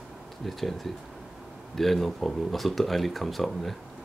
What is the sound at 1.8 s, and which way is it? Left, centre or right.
Speech, centre.